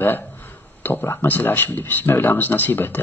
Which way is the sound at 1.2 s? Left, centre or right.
Left.